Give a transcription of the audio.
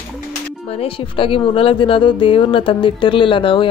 ಮನೆ ಶಿಫ್ಟ್ ಆಗಿ 3-4 ದಿನ ಆದರೂ ದೇವ್ರನ್ನ ತಂದಿಟ್ಟಿರಲಿಲ್ಲ ನಾವು.